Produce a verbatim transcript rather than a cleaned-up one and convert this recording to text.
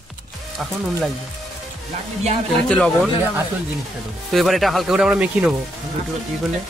এখন নুন লাগবে, এটা হচ্ছে লবণ, আসল জিনিসটা দেবো। তো এবার এটা হালকা করে আমরা মেখে নেবো। একটু ইয়ে করলে।